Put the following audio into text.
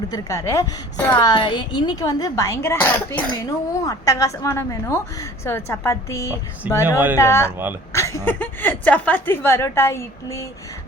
கொடுத்துருக்காரு. ஸோ இன்னைக்கு வந்து பயங்கர ஹாப்பி. மெனுவும் அட்டகாசமான மெனு. ஸோ சப்பாத்தி, பரோட்டா, சப்பாத்தி, பரோட்டா, இட்லி.